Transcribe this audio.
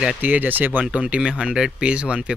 रहती है, जैसे 120 में 100 पीस, 150।